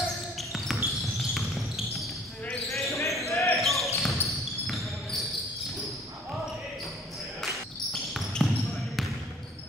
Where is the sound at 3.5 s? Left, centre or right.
Centre.